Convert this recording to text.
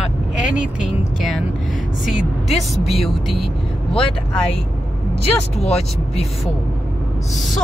Anything can see this beauty what I just watched before. So.